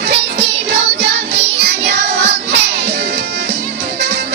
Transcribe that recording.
Wszystkim ludziom i aniołom, hej!